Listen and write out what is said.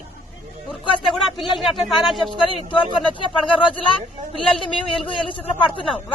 ఉరుకొస్తే కూడా పిల్లల్ని అట్లా స్నానాలు చెప్పుకొని తోలుకొని వచ్చిన పండుగ రోజుల పిల్లల్ని మేము ఎలుగు ఎలుగు చేతిలో పడుతున్నాం.